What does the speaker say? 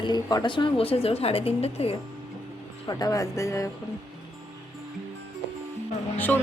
কটার সময় বসেছো? 3:30 থেকে 6টা বাজতে যায় এখন।